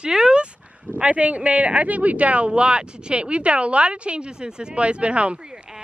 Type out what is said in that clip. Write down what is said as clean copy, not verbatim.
Shoes, I think we've done a lot to change. We've done a lot of changes since this boy's been home.